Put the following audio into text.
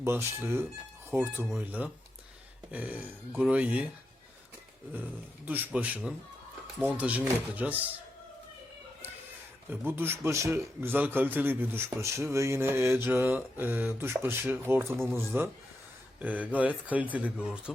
Başlığı hortumuyla Grohe duş başının montajını yapacağız. Bu duş başı güzel, kaliteli bir duş başı ve yine ECA duş başı hortumumuz da gayet kaliteli bir hortum.